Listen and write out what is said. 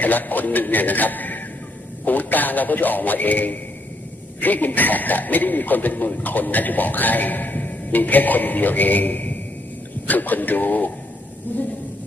รัฐคนหนึ่งเนี่ยนะครับ หูตาเราก็จะออกมาเอง ที่ Impact อะไม่ได้มีคนเป็นหมื่นคนนะจะบอกให้ มีแค่คนเดียวเอง คือคนดู